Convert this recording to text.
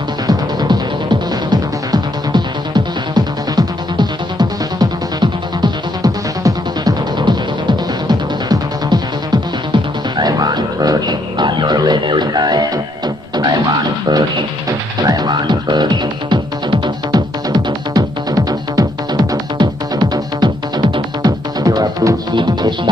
I'm on push on your little guy. I'm on push. I'm on push. Your pussy is